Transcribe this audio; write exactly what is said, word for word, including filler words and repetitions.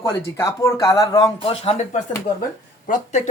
Quality, কাপড়, colour, রং, কস hundred percent করবেন প্রত্যেকটা।